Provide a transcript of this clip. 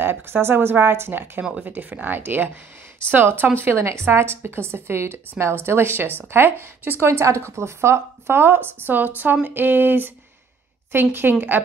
There, because as I was writing it, I came up with a different idea. So Tom's feeling excited because the food smells delicious, okay? Just going to add a couple of thoughts. So Tom is thinking